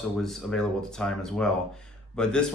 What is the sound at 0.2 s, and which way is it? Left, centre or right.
Speech, centre.